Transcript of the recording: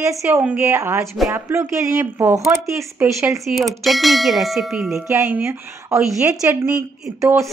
से होंगे। आज मैं आप लोग के लिए बहुत ही स्पेशल सी और चटनी की रेसिपी लेके आई हुई हूँ। और ये चटनी तो।